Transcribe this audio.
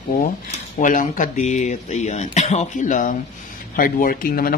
Ako. Walang kadate. Ayan. Okay lang. Hardworking naman.